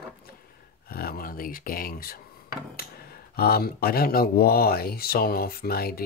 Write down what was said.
One of these gangs. I don't know why Sonoff made